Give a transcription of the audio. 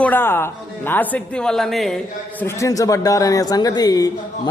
కూడా నా శక్తి వల్లనే సృష్టించబడ్డారనే సంగతి.